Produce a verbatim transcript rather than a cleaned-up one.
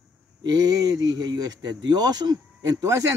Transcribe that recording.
Y dije yo, este es Dios. Entonces.